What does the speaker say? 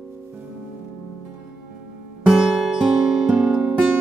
(no speech)